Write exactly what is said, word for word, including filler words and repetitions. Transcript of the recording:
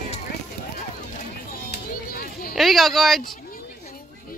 Here you go, Gorge.